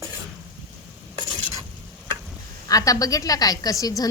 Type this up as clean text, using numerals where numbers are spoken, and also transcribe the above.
आता बघितलं काय कशी.